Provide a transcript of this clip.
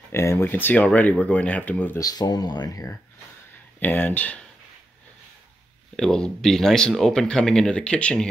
And we can see already we're going to have to move this phone line here. And it will be nice and open coming into the kitchen here.